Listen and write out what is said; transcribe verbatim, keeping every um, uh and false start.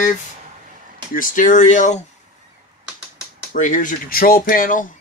Your stereo. Right here's your control panel.